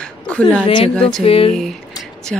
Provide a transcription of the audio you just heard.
तो फिर रहने खुला जगह दो फिर। चाहिए।